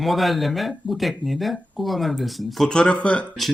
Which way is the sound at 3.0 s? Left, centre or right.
Left.